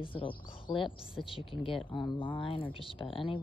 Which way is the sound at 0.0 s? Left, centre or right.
Centre.